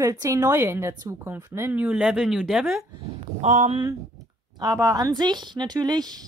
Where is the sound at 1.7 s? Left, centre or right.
Right.